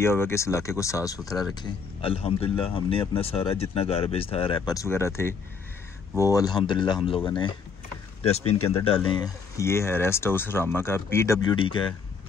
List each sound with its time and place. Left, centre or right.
0.0 s speech: centre